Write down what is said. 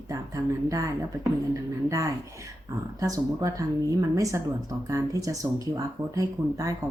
ตามทางนั้นได้แล้วไปคุยกันทางนั้นได้ ถ้าสมมุติว่าทางนี้มันไม่สะดวกต่อการที่จะส่ง QR code ให้คุณใต้คอม